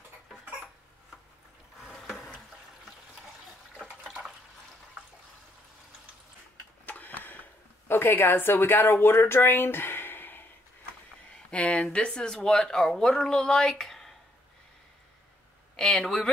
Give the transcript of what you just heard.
Okay guys, so we got our water drained, and this is what our water looked like. And we